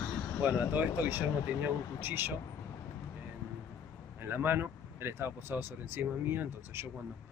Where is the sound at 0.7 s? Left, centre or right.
Right.